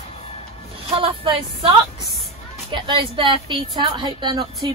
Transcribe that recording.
Pull off those socks, get those bare feet out. I hope they're not too